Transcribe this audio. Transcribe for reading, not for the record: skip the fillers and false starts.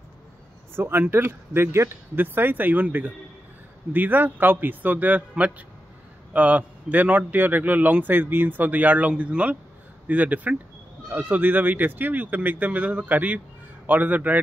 So until they get this size or even bigger. These are cowpeas, so they're much, they're not your regular long size beans or the yard long beans and all. These are different. Also, these are very tasty. You can make them either as a curry or as a dried.